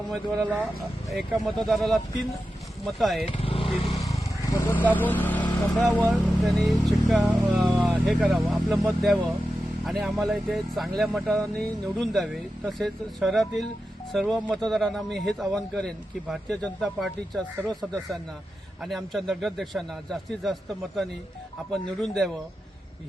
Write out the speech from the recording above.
उमेदवाराला, एका मतदाराला तीन मतं आहेत. तीन बटन दाबून कमळावर त्यांनी शिक्का हे करावं, आपलं मत द्यावं आणि आम्हाला इथे चांगल्या मतांनी निवडून द्यावे. तसेच शहरातील सर्व मतदारांना मी हेच आवाहन करेन की भारतीय जनता पार्टीच्या सर्व सदस्यांना आणि आमच्या नगराध्यक्षांना जास्तीत जास्त मतांनी आपण निवडून द्यावं.